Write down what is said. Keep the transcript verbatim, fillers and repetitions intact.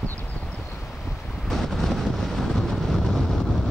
(no speech)